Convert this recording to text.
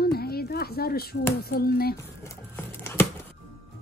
هيدا احذروا شو وصلني.